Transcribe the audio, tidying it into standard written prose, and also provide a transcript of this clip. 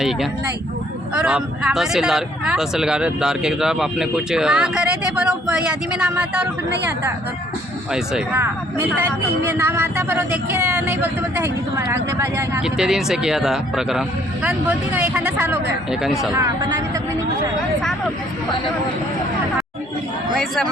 नहीं क्या? नहीं, और तो आप हमारे तहसीलदार हाँ? तहसीलदार के तरफ आपने कुछ हाँ, करे थे, पर वो यादी में नाम आता और फिर नहीं आता। ऐसा ही? हाँ, मिलता है नहीं, मेरा नाम आता पर वो देखे नहीं, बोलते बोलते है नहीं तुम्हारा, अगले बार आना। कितने दिन से किया था प्रकरण? कल बहुत दिन, एक आधा साल हो गया। एक आधी साल। हाँ, पर अभी तक भी नहीं घुसा। मैं सब।